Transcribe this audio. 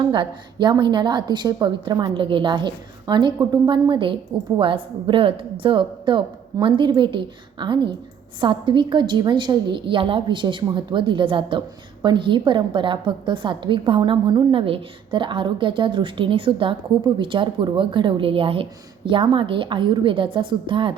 पंचांगात या महिन्याला अतिशय पवित्र मानलं गेलं आहे. अनेक कुटुंबांमध्ये उपवास, व्रत, जप, तप, मंदिर भेटी आणि सात्विक जीवनशैली याला विशेष महत्त्व दिलं जातं. पण ही परंपरा फक्त सात्विक भावना म्हणून नव्हे, तर आरोग्याच्या दृष्टीने सुद्धा खूप विचारपूर्वक घडवलेली आहे. यामागे आयुर्वेदाचा सुद्धा.